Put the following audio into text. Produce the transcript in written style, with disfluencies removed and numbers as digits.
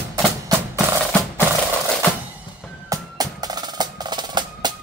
(no speech)